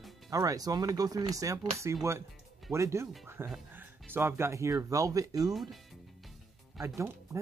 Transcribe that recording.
All right, so I'm gonna go through these samples, see what it do. So I've got here Velvet Oud. I don't